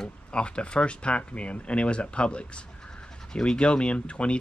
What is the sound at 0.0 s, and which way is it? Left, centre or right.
Speech, left.